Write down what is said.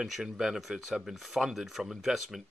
Pension benefits have been funded from investment